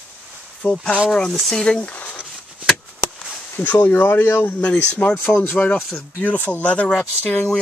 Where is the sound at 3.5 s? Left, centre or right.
Left.